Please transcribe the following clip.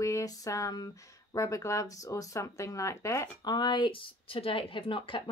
Wear some rubber gloves or something like that. I, to date, have not cut